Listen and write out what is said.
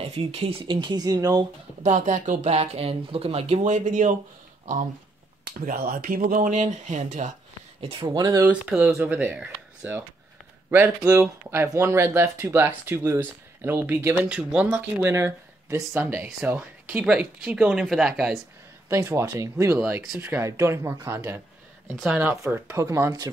In case you didn't know about that, go back and look at my giveaway video. We got a lot of people going in, and it's for one of those pillows over there. So, red, blue, I have one red left, two blacks, two blues, and it will be given to one lucky winner this Sunday. So, keep going in for that, guys. Thanks for watching. Leave a like, subscribe, donate for more content, and sign up for Pokemon Survival.